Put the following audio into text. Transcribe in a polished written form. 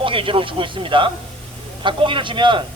닭고기 위주로 주고 있습니다. 닭고기를 주면.